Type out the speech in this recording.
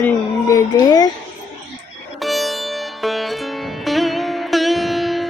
வந்தது.